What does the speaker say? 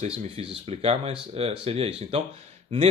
Sei se me fiz explicar, mas seria isso. Então,